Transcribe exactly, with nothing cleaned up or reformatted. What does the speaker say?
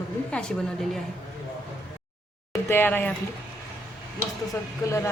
मी अशी बनवलेली आहे. तयार आहे आपली. मस्त असा कलर.